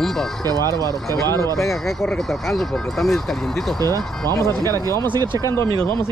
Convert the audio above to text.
Qué bárbaro, qué bárbaro. Pega acá, corre que te alcanzo porque está medio calientito. ¿Verdad? Vamos a checar aquí, vamos a seguir checando, amigos, vamos a